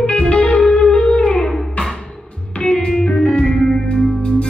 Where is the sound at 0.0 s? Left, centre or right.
Left.